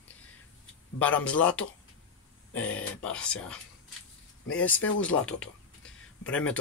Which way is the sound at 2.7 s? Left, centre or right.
Centre.